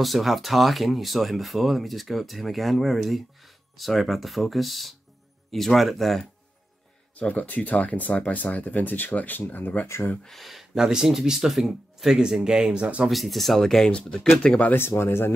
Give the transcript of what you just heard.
Also have Tarkin. You saw him before. Let me just go up to him again. Where is he? Sorry about the focus. He's right up there. So I've got two Tarkins side by side, the vintage collection and the retro. Now, they seem to be stuffing figures in games. That's obviously to sell the games, but the good thing about this one is I